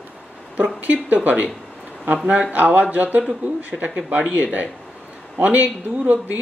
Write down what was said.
প্রক্ষিপ্ত করে, আপনার আওয়াজ যতটুকু সেটাকে বাড়িয়ে দেয়, অনেক দূর অবধি।